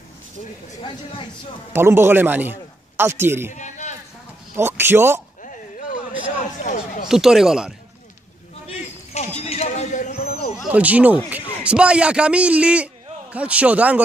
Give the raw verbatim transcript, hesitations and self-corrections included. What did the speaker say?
Palumbo con le mani. Altieri. Occhio. Tutto regolare. Col ginocchio. Sbaglia Camilli. Calcio d'angolo.